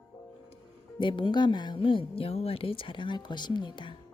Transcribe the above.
내 몸과 마음은 여호와를 자랑할 것입니다.